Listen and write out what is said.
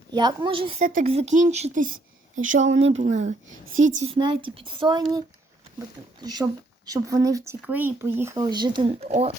Як може все так закінчитись, якщо вони померли? Всі ці смерті підстроєні, щоб вони втекли і поїхали жити.